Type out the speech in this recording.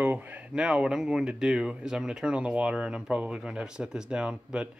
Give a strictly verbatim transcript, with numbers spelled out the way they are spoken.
So now what I'm going to do is I'm gonna turn on the water, and I'm probably going to have to set this down, but